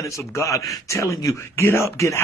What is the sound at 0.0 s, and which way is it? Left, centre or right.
A man's voice, left.